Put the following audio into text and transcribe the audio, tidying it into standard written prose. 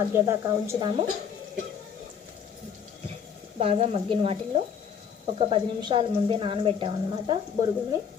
మగ్గేదాకా ఉంచుదాము. బాగా మగ్గిన వాటిల్లో ఒక 10 నిమిషాల ముందే నానబెట్టామన్నమాట బొరుగుల్ని.